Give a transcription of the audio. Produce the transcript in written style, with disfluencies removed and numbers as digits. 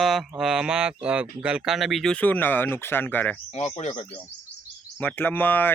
આમાં ગલકાને બીજું શું નુકસાન કરે? હું આકુડિયો કરી દેવાનું. મતલબમાં.